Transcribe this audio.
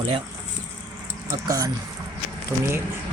แล้ว อาการ ตรงนี้